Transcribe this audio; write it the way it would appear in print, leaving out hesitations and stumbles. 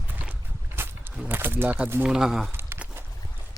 Lakad-lakad muna.